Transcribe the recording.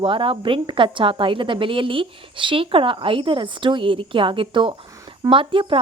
ವಾರ ಬ್ರೆಂಟ್ ಕಚ್ಚಾ ತೈಲದ ಬೆಲೆಯಲ್ಲಿ 5%ರಷ್ಟು ಏರಿಕೆಯಾಗಿತ್ತು.